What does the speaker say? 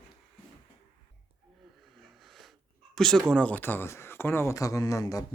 Bu isə qonaq otağıdır. Qonaq otağından da.